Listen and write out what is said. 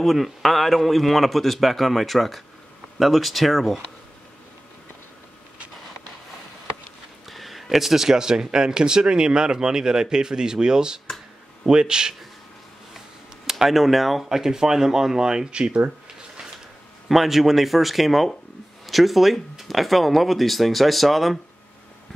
I don't even want to put this back on my truck. That looks terrible. It's disgusting. And considering the amount of money that I paid for these wheels, which I know now I can find them online cheaper. Mind you, when they first came out, truthfully, I fell in love with these things. I saw them.